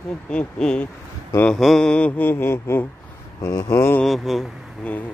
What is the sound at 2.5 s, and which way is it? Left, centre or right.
Speech, left.